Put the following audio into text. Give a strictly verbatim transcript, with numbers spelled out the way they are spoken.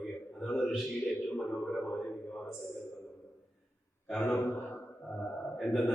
അതാണ് ഋഷിയുടെ ഏറ്റവും മനോഹരമായ വിവാഹ സങ്കല്പം. കാരണം എന്തെന്നാൽ.